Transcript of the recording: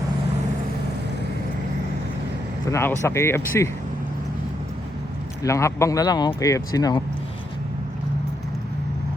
Ito na ako sa KFC. Ilang hakbang na lang oh, KFC na oh.